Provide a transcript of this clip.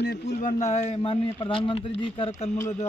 पुल बन रहा है माननीय प्रधानमंत्री जी कर कमलों।